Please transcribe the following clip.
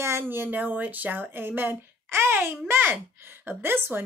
And you know it, shout amen. Amen. Now this one.